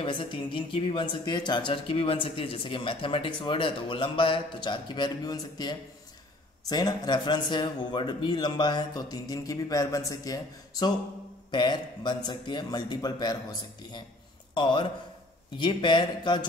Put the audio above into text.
वैसे तीन तीन की भी बन सकती है, चार चार की भी बन सकती है। जैसे कि मैथमेटिक्स वर्ड है तो वो लंबा है तो चार की पेयर भी बन सकती है, सही ना। रेफरेंस है वो वर्ड भी लंबा है तो तीन तीन की भी पेयर बन सकती है। सो पेयर बन सकती है, मल्टीपल पेयर हो सकती है। और ये पेयर का जो